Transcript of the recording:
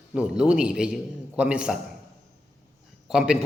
นู่นรู้นี่ไปเยอะ ความเป็นสัตว์ ความเป็น